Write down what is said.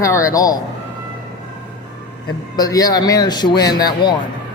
Power at all. But yeah, I managed to win that one.